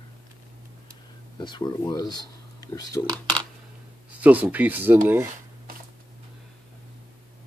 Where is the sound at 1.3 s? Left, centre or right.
Centre.